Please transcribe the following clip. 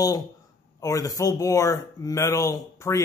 Or the full bore metal preamp.